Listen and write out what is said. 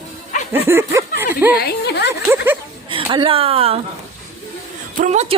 Hala. Promote.